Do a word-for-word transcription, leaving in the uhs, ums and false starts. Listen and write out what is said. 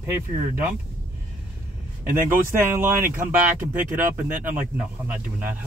Pay for your dump, and then go stand in line and come back and pick it up. And then I'm like, no, I'm not doing that.